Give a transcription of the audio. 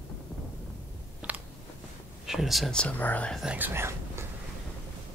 Should have said something earlier. Thanks, man.